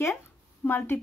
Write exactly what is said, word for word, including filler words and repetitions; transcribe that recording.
Can multiply.